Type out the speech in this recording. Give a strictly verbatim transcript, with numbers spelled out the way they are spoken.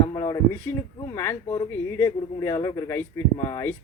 நம்மளோட மிஷினுக்கும் மேன் பவருக்கும் ஈடே கொடுக்க முடியாத அளவுக்கு இருக்குது. High speed high.